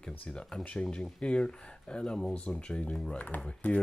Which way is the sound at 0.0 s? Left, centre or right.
Left.